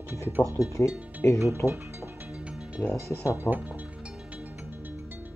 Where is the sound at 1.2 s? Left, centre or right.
Left.